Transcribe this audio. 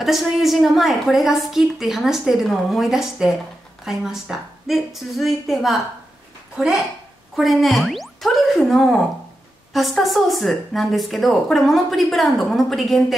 私の友人が前これが好きって話しているのを思い出して買いました。で、続いてはこれね、トリュフのパスタソースなんですけど、これモノプリブランド、モノプリ限定。